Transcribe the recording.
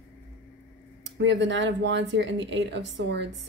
We have the Nine of Wands here and the Eight of Swords.